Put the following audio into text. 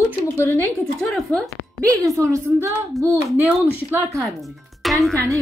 Bu çubukların en kötü tarafı bir gün sonrasında bu neon ışıklar kayboluyor. Kendi kendine.